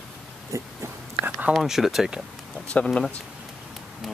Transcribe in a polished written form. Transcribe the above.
How long should it take him? About 7 minutes?